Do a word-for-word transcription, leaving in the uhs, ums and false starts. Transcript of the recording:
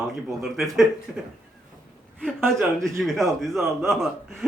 Gibi olur dedi. Hacı amca kimin aldıysa aldı ama.